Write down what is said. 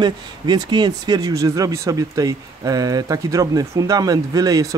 Więc klient stwierdził, że zrobi sobie tutaj taki drobny fundament, wyleje sobie.